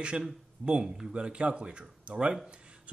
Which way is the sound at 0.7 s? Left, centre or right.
Right.